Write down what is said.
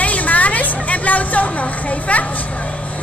Gele Maris en blauwe Toonman gegeven.